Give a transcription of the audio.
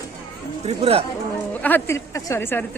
Tripura. Sorry sorry.